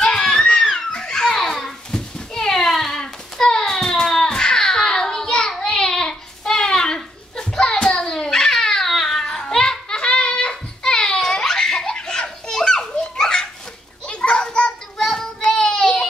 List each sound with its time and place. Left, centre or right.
0.0 s a sound: centre
0.7 s children playing: centre
5.8 s a sound: centre
10.8 s belly laugh: centre
14.0 s children playing: left
15.0 s child singing: centre